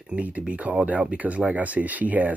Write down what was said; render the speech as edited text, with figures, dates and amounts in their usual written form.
need to be called out because, like I said, she has